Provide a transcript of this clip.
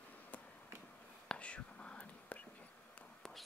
Asciugamani perché non posso.